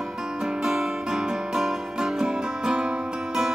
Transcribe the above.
(no speech)